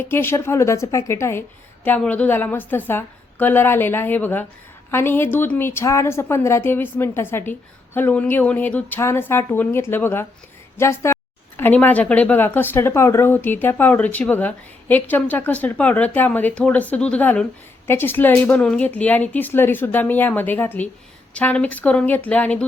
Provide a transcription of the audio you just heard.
केशर फालुदाचं पॅकेट आहे, त्यामुळं दुधाला मस्त असा कलर आलेला आहे बघा. आणि हे दूध मी छान असं 15 ते 20 मिनटासाठी हलवून घेऊन हे दूध छान असं आटवून घेतलं बघा जास्त. आणि माझ्याकडे बघा कस्टर्ड पावडर होती, त्या पावडरची बघा 1 चमचा कस्टर्ड पावडर, त्यामध्ये थोडंसं दूध घालून त्याची स्लरी बनवून घेतली आणि ती स्लरीसुद्धा मी यामध्ये घातली. छान मिक्स करून घेतलं आणि दूध.